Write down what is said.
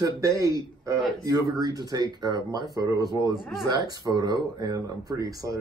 Today, you have agreed to take my photo as well as Zach's photo, and I'm pretty excited.